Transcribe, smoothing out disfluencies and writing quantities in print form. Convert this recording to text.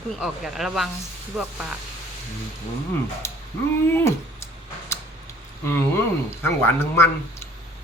เพิ่งออกจากระวังลวกปาก อืม อืม อืมทั้งหวานทั้งมัน